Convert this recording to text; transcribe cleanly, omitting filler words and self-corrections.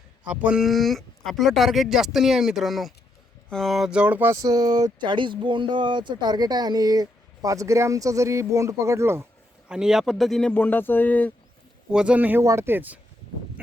आपण आपलं टार्गेट जास्त नाही आहे मित्रांनो, जवळपास 40 बोंडाचं टार्गेट आहे आणि 5 ग्रॅमचं जरी बोंड पकडलं आणि या पद्धतीने बोंडाचं वजन हे वाढतेच.